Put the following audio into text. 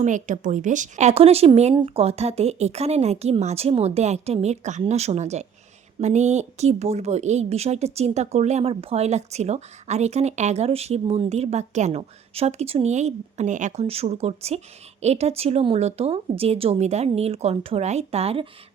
একটা পরিবেশ। এখন আসি মেন কথাতে। এখানে নাকি মাঝে মধ্যে একটা মেয়ের কান্না শোনা যায়। মানে কি বলবো, এই বিষয়টা চিন্তা করলে আমার ভয় লাগছিল। আর এখানে 11 শিব মন্দির বা কেন, সব কিছু নিয়েই মানে এখন শুরু করছি। এটা ছিল মূলত যে জমিদার নীলকণ্ঠ রায়, তার